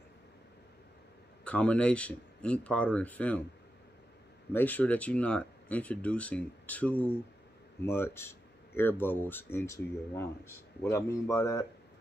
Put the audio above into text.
Combination, ink powder and film. Make sure that you're not introducing too much air bubbles into your lines. What I mean by that,